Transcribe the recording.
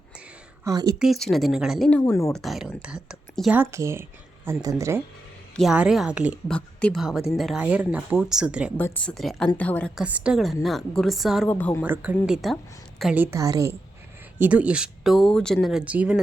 ಇತ್ತೀಚಿನ ದಿನಗಳಲ್ಲಿ ನಾವು ನೋಡ್ತಾ ಇರುವಂತಹದ್ದು. ಯಾಕೆ ಅಂತಂದರೆ, ಯಾರೇ ಆಗಲಿ ಭಕ್ತಿ ಭಾವದಿಂದ ರಾಯರನ್ನು ಪೂಜಿಸಿದ್ರೆ, ಭಜಿಸಿದ್ರೆ ಅಂತಹವರ ಕಷ್ಟಗಳನ್ನು ಗುರುಸಾರ್ವಭೌಮರು ಖಂಡಿತ ಕಳೀತಾರೆ. ಇದು ಎಷ್ಟೋ ಜನರ ಜೀವನ.